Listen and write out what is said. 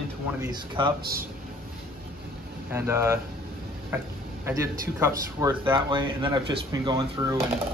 Into one of these cups, and I did 2 cups worth that way, and then I've just been going through and